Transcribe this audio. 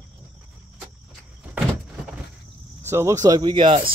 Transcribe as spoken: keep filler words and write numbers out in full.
So it looks like we got